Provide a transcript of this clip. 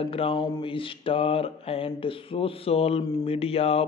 Instagram star and social media.